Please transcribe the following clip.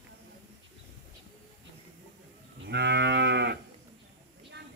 (no speech)